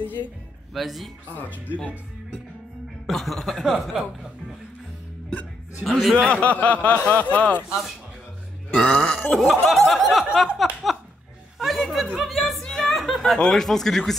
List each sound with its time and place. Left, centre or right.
0.0 s speech: left
0.7 s snicker: centre
1.3 s speech: left
3.1 s snicker: centre
5.9 s snicker: centre
6.1 s speech: centre
8.7 s a sound: left
9.3 s speech: centre
9.7 s snicker: centre
11.5 s a sound: centre
13.4 s speech: centre